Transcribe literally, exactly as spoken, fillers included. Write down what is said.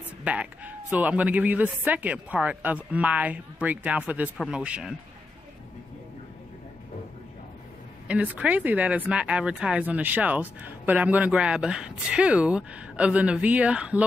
Back. So I'm gonna give you the second part of my breakdown for this promotion. And it's crazy that it's not advertised on the shelves, but I'm gonna grab two of the Nivea.